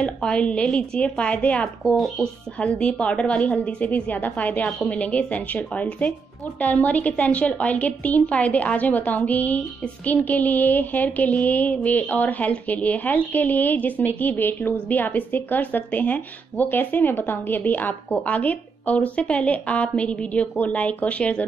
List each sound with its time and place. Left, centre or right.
0.0 s speech: centre